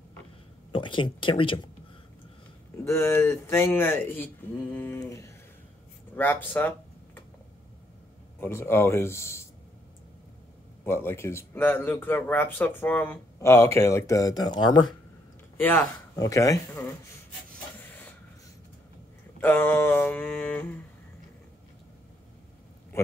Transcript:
No, I can't reach him. The thing that he wraps up. What is it? Oh, his... What, like his... That Luke wraps up for him. Oh, okay, like the armor? Yeah. Okay. Mm-hmm.